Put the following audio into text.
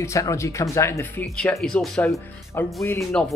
Technology comes out in the future is also a really novel.